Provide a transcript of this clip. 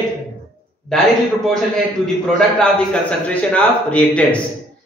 Directly proportional है to the product of the concentration of reactants.